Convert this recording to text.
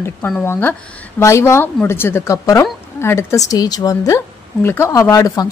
Conduct பண்ணுவாங்க. வைவா முடிஞ்சதுக்கப்புறம் அடுத்த ஸ்டேஜ் வந்து உங்களுக்கு அவார்டு ஃபங்க்ஷன்.